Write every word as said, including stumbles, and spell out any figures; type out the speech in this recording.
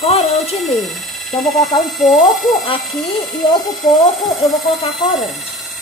Corante nele. Então, eu vou colocar um pouco aqui e outro pouco eu vou colocar corante.